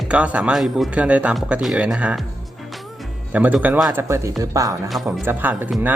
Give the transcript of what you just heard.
ก็สามารถรีบูตเครื่องได้ตามปกติเลยนะฮะ เดี๋ยวมาดูกันว่าจะเปิดติดหรือเปล่านะครับผมจะผ่านไปถึงหน้า